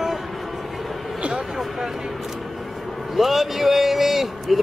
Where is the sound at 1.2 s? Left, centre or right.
Right.